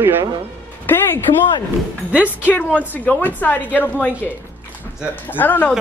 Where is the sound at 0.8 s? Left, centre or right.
Left.